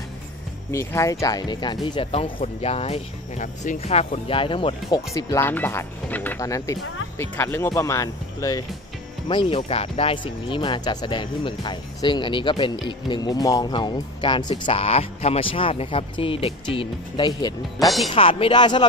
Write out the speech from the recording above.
มีค่าใช้จ่ายในการที่จะต้องขนย้ายนะครับ ซึ่งค่าขนย้ายทั้งหมด 60 ล้านบาท โอ้โห ตอนนั้นติดขัดเรื่องงบประมาณเลย ไม่มีโอกาสได้สิ่งนี้มาจัดแสดงที่เมืองไทย ซึ่งอันนี้ก็เป็นอีกหนึ่งมุมมองของการศึกษาธรรมชาตินะครับ ที่เด็กจีนได้เห็น และที่ขาดไม่ได้สำหรับ